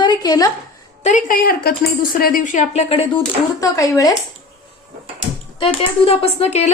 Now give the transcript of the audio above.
जरी केलं तरी काही हरकत नाही. दुसऱ्या दिवशी आपल्याकडे दूध उरतं काही वेळेस, तर त्या दुधापासून केलं.